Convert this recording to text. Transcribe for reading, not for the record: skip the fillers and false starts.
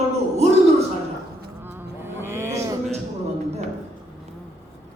말고 어른으로 살자. 성경 책으로 갔는데.